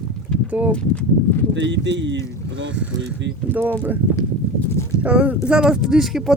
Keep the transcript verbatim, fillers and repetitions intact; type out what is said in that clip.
Добре. Та йди і просто йди. Добре. Зараз- Зараз трішки.